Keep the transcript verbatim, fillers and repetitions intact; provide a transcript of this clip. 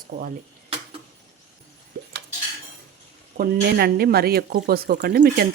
పోసుకోవాలి. కొన్నేనండి, మరీ ఎక్కువ పోసుకోకండి. మీకు ఎంత.